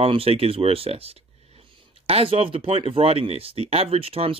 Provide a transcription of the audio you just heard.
Seekers were assessed. As of the point of writing this, the average time